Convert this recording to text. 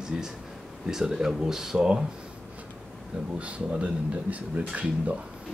These are the elbow sore. Elbow sore. Other than that, it's a very clean dog.